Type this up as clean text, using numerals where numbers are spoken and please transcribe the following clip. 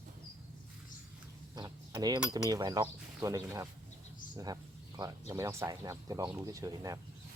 นะครับอันนี้มันจะมีแหวนล็อกตัวหนึ่งนะครับ ก็ยังไม่ต้องใส่นะครับ จะลองดูเฉยๆนะครับ